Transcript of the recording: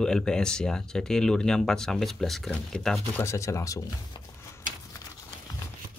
LBS ya. Jadi lurnya 4 sampai 11 gram. Kita buka saja langsung.